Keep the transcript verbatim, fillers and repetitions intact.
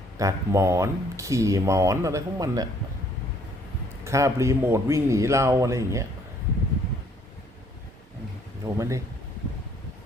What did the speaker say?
กัดหมอน ขี่หมอนอะไรของมันเนี่ย คาบรีโมทวิ่งหนีเราอะไรอย่างเงี้ย ดูมันดิ